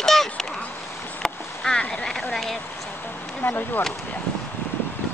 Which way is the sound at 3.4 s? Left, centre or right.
Left.